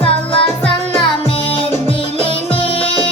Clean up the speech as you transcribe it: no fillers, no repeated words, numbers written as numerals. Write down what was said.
Sallasana mendilini.